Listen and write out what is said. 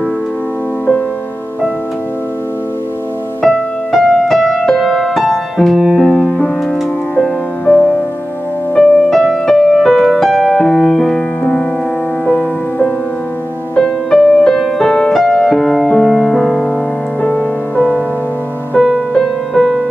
(no speech)